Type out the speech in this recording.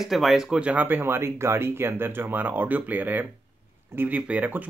इस डिवाइस को जहां पे हमारी गाड़ी के अंदर जो हमारा ऑडियो प्लेयर है, DVD player है, कुछ।